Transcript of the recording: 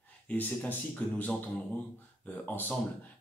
Et c'est ainsi que nous entendrons ensemble.